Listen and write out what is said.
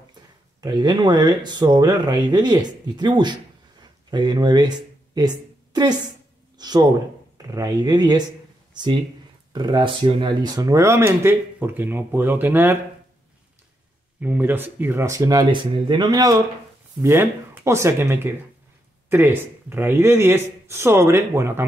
Raíz de 9 sobre raíz de 10. Distribuyo. Raíz de 9 es 3 sobre raíz de 10. ¿Sí? Racionalizo nuevamente porque no puedo tener números irracionales en el denominador. Bien, o sea que me queda 3 raíz de 10 sobre, bueno, acá